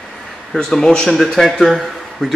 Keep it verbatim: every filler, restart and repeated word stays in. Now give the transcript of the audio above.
Here's the motion detector. We do